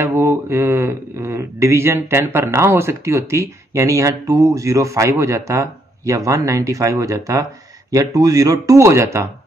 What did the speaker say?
वो डिवीजन 10 पर ना हो सकती होती, यानी यहाँ 205 हो जाता या 195 हो जाता या 202 हो जाता।